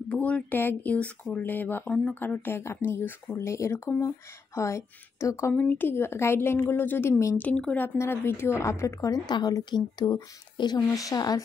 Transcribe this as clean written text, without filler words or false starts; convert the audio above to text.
ভুল tag use করলে বা অন্য কারো ট্যাগ আপনি ইউজ করলে এরকমও হয়। তো কমিউনিটি গাইডলাইনগুলো যদি মেনটেন করে আপনারা ভিডিও আপলোড করেন, তাহলে কিন্তু এই সমস্যা আর।